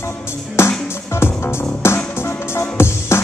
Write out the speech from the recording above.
(no speech)